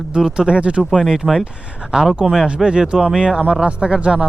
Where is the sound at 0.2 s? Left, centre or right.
Centre.